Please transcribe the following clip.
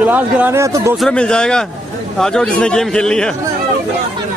गिलास गिराने हैं तो 200 मिल जाएगा। आ जाओ जिसने गेम खेलनी है।